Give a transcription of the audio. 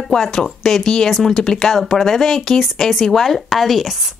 4 de 10 multiplicado por d de x es igual a 10.